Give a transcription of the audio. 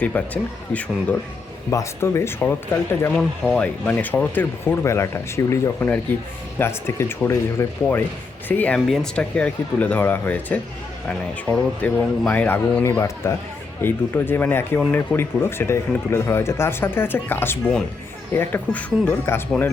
দেখতেই পাচ্ছেন কি সুন্দর। বাস্তবে শরৎকালটা যেমন হয়, মানে শরতের ভোরবেলাটা শিউলি যখন আর কি গাছ থেকে ঝরে ঝরে পড়ে, সেই অ্যাম্বিয়েন্সটাকে আর কি তুলে ধরা হয়েছে। মানে শরৎ এবং মায়ের আগমনী বার্তা, এই দুটো যে মানে একে অন্যের পরিপূরক, সেটা এখানে তুলে ধরা হয়েছে। তার সাথে আছে কাশবন, এই একটা খুব সুন্দর কাশবনের।